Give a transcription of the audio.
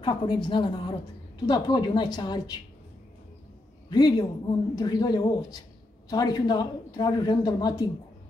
Kako ne bi znala narod. Tuda prođe onaj Carić. Živ je on, on drži dolje ovce. Carić onda traži ženu Dalmatinku.